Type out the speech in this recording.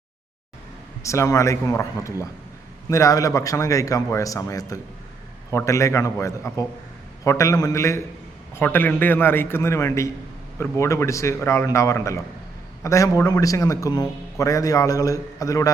അസ്സലാമു അലൈക്കും വറഹ്മത്തുള്ളാഹി. ഇന്ന് രാവിലെ ഭക്ഷണം കഴിക്കാൻ പോയ സമയത്ത് ഹോട്ടലിലേക്കാണ് പോയത്. അപ്പോൾ ഹോട്ടലിന് മുന്നിൽ ഹോട്ടലുണ്ട് എന്ന് അറിയിക്കുന്നതിന് വേണ്ടി ഒരു ബോർഡ് പിടിച്ച് ഒരാളുണ്ടാവാറുണ്ടല്ലോ. അദ്ദേഹം ബോർഡും പിടിച്ചിങ്ങ് നിൽക്കുന്നു. കുറേയധികം ആളുകൾ അതിലൂടെ.